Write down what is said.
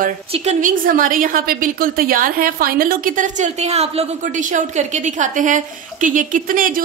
Chicken wings हमारे यहाँ पे बिल्कुल तैयार हैं। फाइनल लुक की तरफ चलते हैं, आप लोगों को डिश आउट करके दिखाते हैं कि ये कितने।